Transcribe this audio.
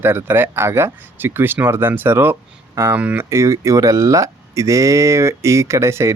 ಇರ್ತಾರೆ. ಆಗ ಚಿಕ್ಕ ವಿಷ್ಣುವರ್ಧನ್ ಸರು ಇವರೆಲ್ಲ ಇದೇ ಈ ಕಡೆ ಸೈಡ್.